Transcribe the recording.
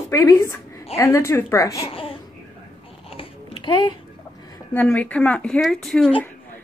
Babies and the toothbrush. Okay, and then we come out here to